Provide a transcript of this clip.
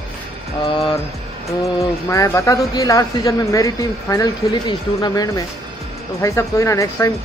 और तो मैं बता दूं कि लास्ट सीजन में मेरी टीम फाइनल खेली थी इस टूर्नामेंट में। तो भाई साहब कोई ना, नेक्स्ट टाइम।